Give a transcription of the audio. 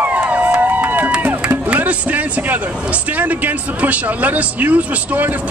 Let us stand together, stand against the pushout. Let us use restorative